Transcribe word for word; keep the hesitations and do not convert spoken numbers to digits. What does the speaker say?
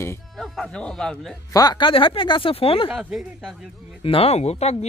Não, fazer uma live, né? Fa... Cadê? Vai pegar a sanfona? Vem trazer, vem trazer o dinheiro. Não, eu trago dinheiro.